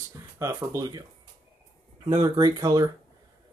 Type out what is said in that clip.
For bluegill. Another great color.